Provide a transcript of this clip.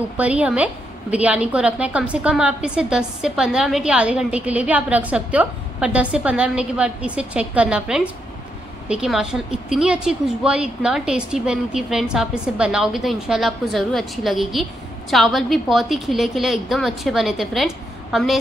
ऊपर ही हमें बिरयानी को रखना है। कम से कम आप इसे 10 से 15 मिनट या आधे घंटे के लिए भी आप रख सकते हो, पर 10 से 15 मिनट के बाद इसे चेक करना फ्रेंड्स। देखिए माशाल्लाह इतनी अच्छी खुशबू आई, इतना टेस्टी बनी थी फ्रेंड्स। आप इसे बनाओगे तो इंशाल्लाह आपको ज़रूर अच्छी लगेगी। चावल भी बहुत ही खिले खिले एकदम अच्छे बने थे फ्रेंड्स। हमने।